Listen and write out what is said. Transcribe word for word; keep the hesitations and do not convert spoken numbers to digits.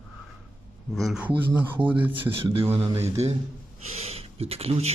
Вверху знаходиться, сюди вона не йде. Підключ.